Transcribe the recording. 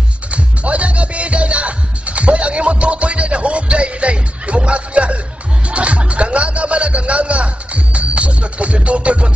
O niya gabi day na. Hoy, ang imong tutoy day na hug day day. Imong atngal. Kanganga man ang kanganga. Sus, nagtutoy-tutoy pa.